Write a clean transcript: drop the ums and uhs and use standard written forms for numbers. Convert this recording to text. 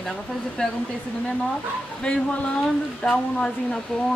Dá pra fazer, pega um tecido menor, vem enrolando, dá um nozinho na ponta.